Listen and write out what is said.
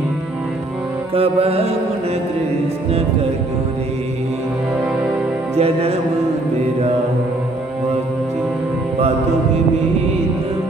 कबहु न कृष्ण कहो रे। जन्म तेरा बच्चु बात बीत।